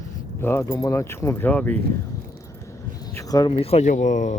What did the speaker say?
Daha dumandan çıkmamış abi. Çıkar mı acaba?